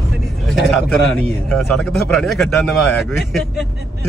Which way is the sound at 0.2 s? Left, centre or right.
Centre.